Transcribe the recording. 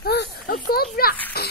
A cobra.